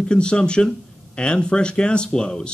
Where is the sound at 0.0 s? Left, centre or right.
Centre.